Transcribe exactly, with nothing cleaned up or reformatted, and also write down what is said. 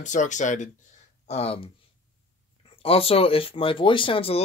I'm so excited. Um, also, if my voice sounds a little